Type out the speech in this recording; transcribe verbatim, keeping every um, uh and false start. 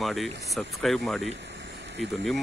ಮಾಡಿ, ಸಬ್ಸ್ಕ್ರೈಬ್ ಮಾಡಿ. ಇದು ನಿಮ್ಮ.